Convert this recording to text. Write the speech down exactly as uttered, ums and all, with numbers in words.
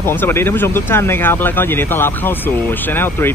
ผมสวัสดีท่านผู้ชมทุกท่านนะครับ แล้วก็ยินดีต้อนรับเข้าสู่ Channel สาม.